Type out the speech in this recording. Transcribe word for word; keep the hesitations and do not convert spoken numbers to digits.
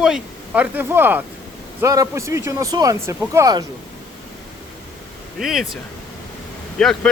Ой, артефакт. Зараз посвічу на сонце, покажу. Дивіться, як.